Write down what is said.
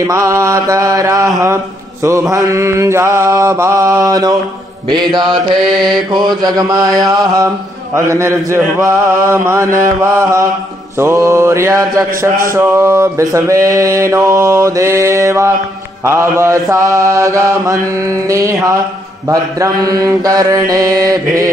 मातरः शुभञ्जाबानो विदधे जगमयः अग्निर्जिह्वा मनवः सूर्यचक्षुषो विश्वेनो देवा अवसागमन्निह भद्रं कर्णेभिः।